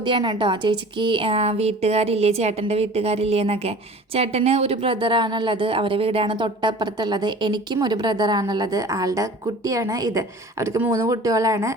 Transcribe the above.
ചോദ്യമാണ് കേട്ടോ, ചേച്ചിക്ക് വീട്ടുകാരില്ലേ, ചേട്ടന്റെ വീട്ടുകാരില്ലേ എന്നൊക്കെ. ചേട്ടന് ഒരു ബ്രദറാണുള്ളത്, അവരെ വീടാണ് തൊട്ടപ്പുറത്തുള്ളത്. എനിക്കും ഒരു ബ്രദറാണുള്ളത്, ആളുടെ കുട്ടിയാണ് ഇത്. അവർക്ക് 3 കുട്ടികളാണ്.